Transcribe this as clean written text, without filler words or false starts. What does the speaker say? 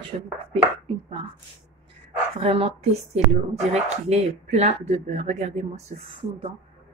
Je vais vous couper une part. Vraiment, testez-le. On dirait qu'il est plein de beurre. Regardez-moi ce fondant.